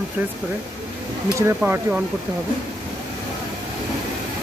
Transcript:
Press করে মেশিনের পাওয়ারটি অন করতে হবে।